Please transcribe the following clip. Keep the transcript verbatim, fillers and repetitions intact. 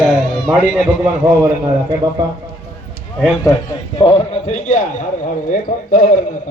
માડીને ભગવાન હો વરના રાખે બાપા. એમ થાય હો વરના થઈ ગયા, હારું હારું, એક દસ વરના.